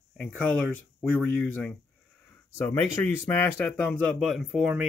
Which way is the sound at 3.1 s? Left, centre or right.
Centre.